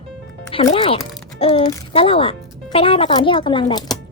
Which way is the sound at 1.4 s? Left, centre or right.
Left.